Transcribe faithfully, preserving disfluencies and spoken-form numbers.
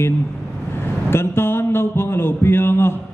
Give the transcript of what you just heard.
Kan tan naupang alo pianga.